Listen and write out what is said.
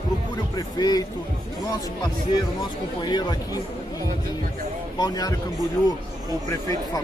Procure o prefeito, nosso parceiro, nosso companheiro aqui em Balneário Camboriú, o prefeito.